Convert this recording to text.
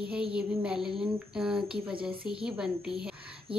है, ये भी मेलानिन की वजह से ही बनती है। ये।